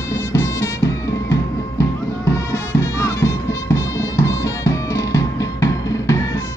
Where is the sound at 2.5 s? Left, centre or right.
Left.